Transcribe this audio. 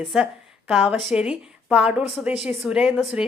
Case. Kavassery Padur സ്വദേശി സുര എന്ന സുരേഷ്.